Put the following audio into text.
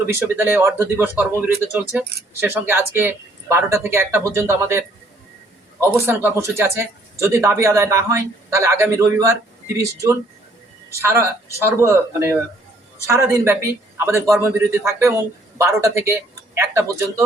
বিশ্ববিদ্যালয়ে অর্ধ দিবস কর্মবিরতি চলছে। সে সঙ্গে আজকে 12টা থেকে 1টা পর্যন্ত আমাদের অবস্থান কর্মসূচি আছে। যদি দাবি আদায় না হয় তাহলে আগামী রবিবার 30 জুন সারাদিন ব্যাপী আমাদের কর্মবিরতি থাকবে এবং 12টা থেকে 1টা পর্যন্ত।